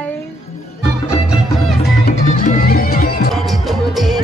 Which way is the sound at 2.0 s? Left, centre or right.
Left.